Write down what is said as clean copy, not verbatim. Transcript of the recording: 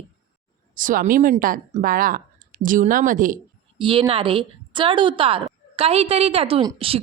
स्वामी म्हणतात, बाळा, जीवनामध्ये येणारे चढ उतार काहीतरी त्यातून.